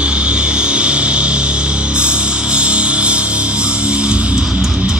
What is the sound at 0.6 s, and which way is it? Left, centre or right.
Music, right.